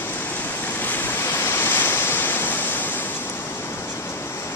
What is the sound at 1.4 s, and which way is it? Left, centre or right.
Waves, left.